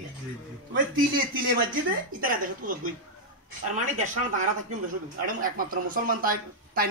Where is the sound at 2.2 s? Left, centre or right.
Right.